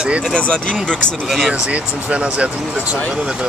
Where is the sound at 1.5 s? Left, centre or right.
Right.